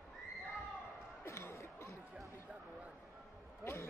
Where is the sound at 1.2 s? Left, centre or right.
Left.